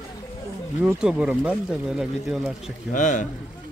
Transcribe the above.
YouTuber'ım ben de, böyle videolar çekiyorum. He.